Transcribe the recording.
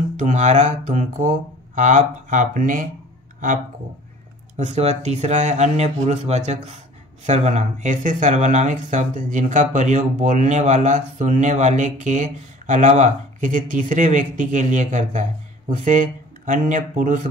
तुम्हारा, तुमको, आप, आपने, आपको। उसके बाद तीसरा है अन्य पुरुषवाचक सर्वनाम। ऐसे सर्वनामिक शब्द जिनका प्रयोग बोलने वाला सुनने वाले के अलावा किसी तीसरे व्यक्ति के लिए करता है, उसे अन्य पुरुष।